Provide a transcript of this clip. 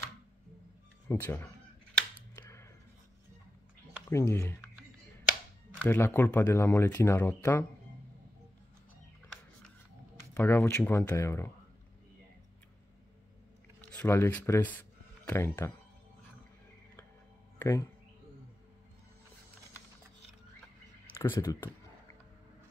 Funziona. Quindi per la colpa della molettina rotta pagavo 50 euro, sull'AliExpress 30. Ok? Questo è tutto.